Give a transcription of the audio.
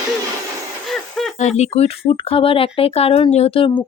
Liquid food খাবার একটাই কারণ, যেহেতু মুখ।